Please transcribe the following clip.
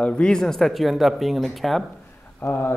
Reasons that you end up being in a camp.